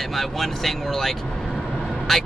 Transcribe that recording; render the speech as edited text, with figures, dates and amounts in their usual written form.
My one thing where like I